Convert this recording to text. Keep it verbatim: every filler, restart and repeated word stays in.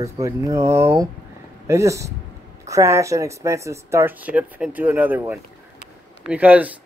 But no. They just crash an expensive starship into another one. Because